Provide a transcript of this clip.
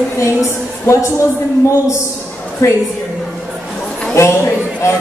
Things. What was the most crazier? Well, our